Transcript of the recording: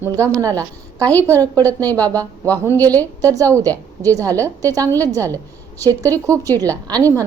मुलगा म्हणाला, काही फरक पडत नाही बाबा, वाहून गेले तर जाऊ द्या, जे झालं ते चांगलंच झालं. शेतकरी खूप चिडला आणि म्हणाला.